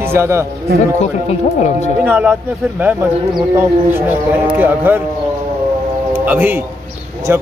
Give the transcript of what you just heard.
ज़्यादा इन हालात में फिर मैं मजबूर होता हूँ पूछने पे कि अगर अभी जब।